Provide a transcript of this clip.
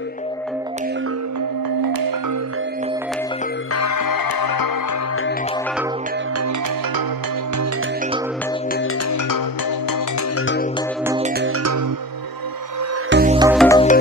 (no speech)